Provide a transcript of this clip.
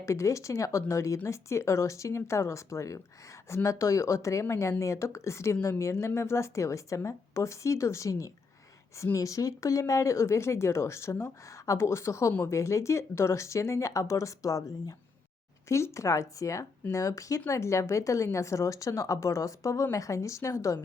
Підвищення однорідності розчинів та розплавів з метою отримання ниток з рівномірними властивостями по всій довжині. Змішують полімери у вигляді розчину або у сухому вигляді до розчинення або розплавлення. Фільтрація необхідна для видалення з розчину або розплаву механічних домішок.